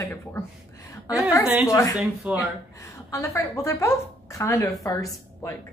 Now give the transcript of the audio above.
Second floor. On the first interesting floor. On the first, well, they're both kind of first, like,